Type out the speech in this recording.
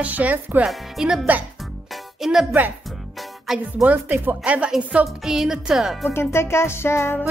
And scrub in the bath, in the breath. I just wanna stay forever and soak in the tub. We can take a shower.